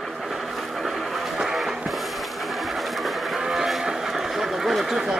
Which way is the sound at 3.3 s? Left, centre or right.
Centre.